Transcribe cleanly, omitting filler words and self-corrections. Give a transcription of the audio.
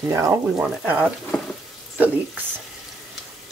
Now we want to add the leeks.